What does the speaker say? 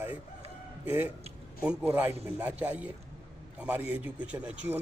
है कि उनको राइट मिलना चाहिए, हमारी एजुकेशन अच्छी होनी।